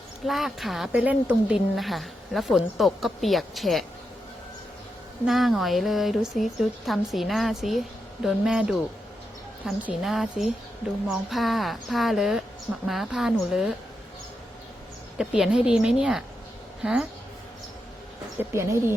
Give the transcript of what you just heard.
ลากขาไปเล่นตรงดินนะคะ แล้วฝนตกก็เปียกแฉะ หน้าหงอยเลย ดูซิดูทำสีหน้าสิโดนแม่ดุทำสีหน้าสิดูมองผ้า ผ้าเลอะม้าผ้าหนูเลอะ จะเปลี่ยนให้ดีไหมเนี่ย ฮะ จะเปลี่ยนให้ดี